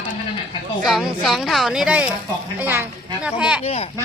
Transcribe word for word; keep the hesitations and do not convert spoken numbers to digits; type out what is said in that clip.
สองสองเท่านี้ได้อะอย่างเนื้อแพะ เนื้อ